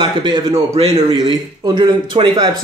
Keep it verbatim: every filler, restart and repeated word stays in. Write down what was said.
Like a bit of a no-brainer really. one hundred twenty-five percent.